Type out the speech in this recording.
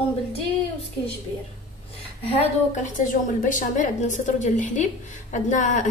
بلدي وسكينجبير. هادو كنحتاجوهم البيشاميل. عندنا سطرو ديال الحليب، عندنا.